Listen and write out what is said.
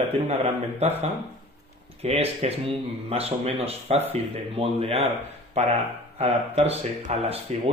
Tiene una gran ventaja, que es que es más o menos fácil de moldear para adaptarse a las figuras.